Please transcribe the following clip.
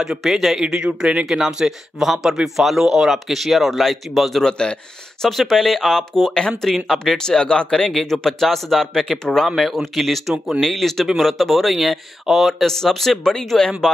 जो पेज है EDU training के नाम से, वहाँ पर भी फॉलो और आपके शेयर और लाइक की बहुत ज़रूरत है। सबसे पहले आपको अहम तरीन अपडेट से आगाह करेंगे। जो 50,000 रुपये के प्रोग्राम है उनकी लिस्टों को नई लिस्ट भी मुरतब हो रही हैं और सबसे बड़ी जो अहम बात।